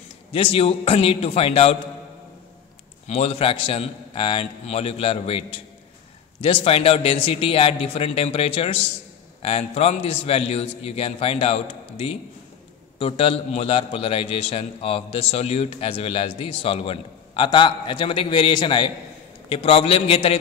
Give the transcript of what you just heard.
Just you need to find out mole fraction and molecular weight. Just find out density at different temperatures, and from these values you can find out the total molar polarization of the solute as well as the solvent. आता याच्यामध्ये एक variation आहे. हे problem घेताना.